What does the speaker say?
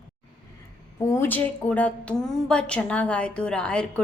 ಪೂಜೆ ಕೂಡ ತುಂಬ ಚೆನ್ನಾಗಾಯಿತು. ರಾಯರು.